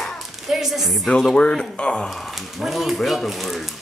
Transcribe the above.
There's a Can you build a word? One. Oh, What do you think? Build a word.